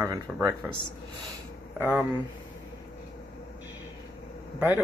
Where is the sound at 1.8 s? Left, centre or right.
Centre.